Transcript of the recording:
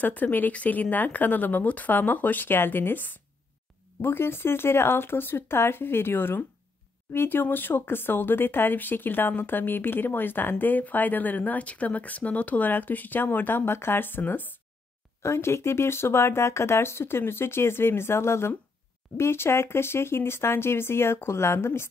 Satı Melek Seli'nden kanalıma, mutfağıma hoş geldiniz. Bugün sizlere altın süt tarifi veriyorum. Videomuz çok kısa oldu. Detaylı bir şekilde anlatamayabilirim. O yüzden de faydalarını açıklama kısmına not olarak düşeceğim. Oradan bakarsınız. Öncelikle bir su bardağı kadar sütümüzü cezvemize alalım. Bir çay kaşığı Hindistan cevizi yağı kullandım.